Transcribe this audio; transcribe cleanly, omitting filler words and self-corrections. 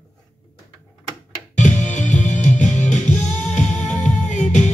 (no speech)